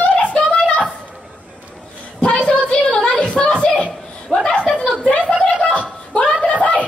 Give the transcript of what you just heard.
嬉しく思います。大将チームの名にふさわしい私たちの全速力をご覧ください。